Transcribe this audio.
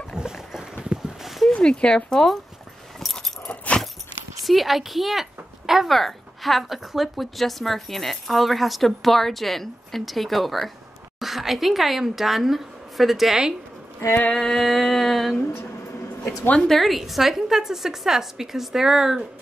Please be careful. See, I can't ever have a clip with just Murphy in it. Oliver has to barge in and take over. I think I am done for the day, and it's 1:30, so I think that's a success because there are